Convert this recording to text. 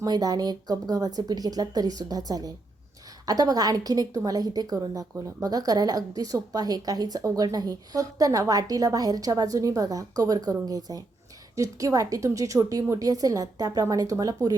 मैदा आणि 1 कप गव्हाचे पीठ घेतला तरीसुद्धा चालेल. आता बघा आणखीन एक तुम्हाला इथे करून दाखवलं. बघा करायला अगदी सोपं आहे, काहीच अवघड नाही. फक्त ना वाटीला बाहेरच्या बाजूनी बघा कवर करून घ्यायचं आहे. जितकी वाटी तुमची छोटी मोठी असेल ना त्याप्रमाणे तुम्हाला पुरी.